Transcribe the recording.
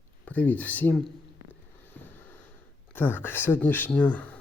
Привіт всім. Так, сьогоднішня.